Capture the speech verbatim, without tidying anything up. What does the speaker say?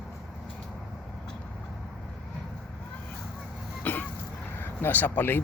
Nasa palibot.